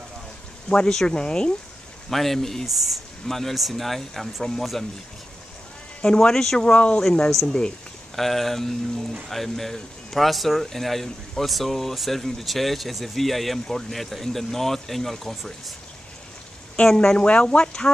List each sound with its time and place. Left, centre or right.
0.7 s speech: centre
2.0 s speech: centre
6.0 s speech: centre
6.7 s speech: left
7.2 s speech: centre
16.7 s speech: centre